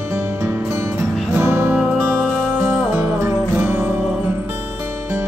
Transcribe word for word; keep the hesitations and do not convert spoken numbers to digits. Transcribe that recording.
Oh.